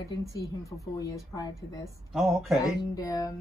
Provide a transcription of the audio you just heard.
I didn't see him for 4 years prior to this. Oh, okay. And